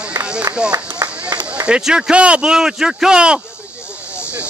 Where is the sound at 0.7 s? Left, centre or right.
Right.